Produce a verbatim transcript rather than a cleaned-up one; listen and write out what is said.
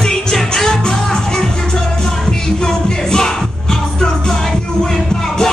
D J ever. If you try to knock me, you'll get rocked. I'll stir fry you in my